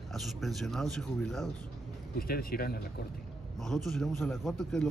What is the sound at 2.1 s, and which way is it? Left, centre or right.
Speech, left.